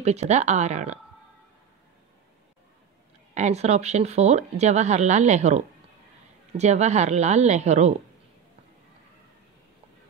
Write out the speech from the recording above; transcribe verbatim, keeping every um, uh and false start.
പ്പിച്ചത് ആരാണ്? Answer option four, Jawaharlal Nehru. Jawaharlal Nehru.